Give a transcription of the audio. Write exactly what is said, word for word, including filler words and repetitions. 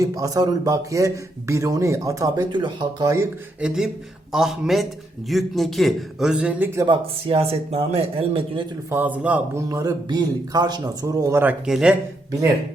Asarul Bakiye Biruni, Atabetül Hakayık Edip Ahmet Yükneki. Özellikle bak Siyasetname, El Medinetül Fazıla, bunları bil, karşına soru olarak gelebilir.